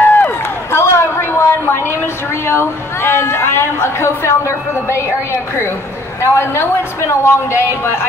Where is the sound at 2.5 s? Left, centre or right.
Left.